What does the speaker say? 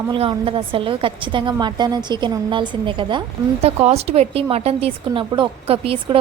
మామూలుగా ఉండదు అసలు. ఖచ్చితంగా మటన్ చికెన్ ఉండాల్సిందే కదా. అంత కాస్ట్ పెట్టి మటన్ తీసుకున్నప్పుడు ఒక్క పీస్ కూడా.